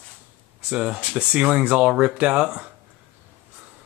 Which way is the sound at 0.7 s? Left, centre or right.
Centre.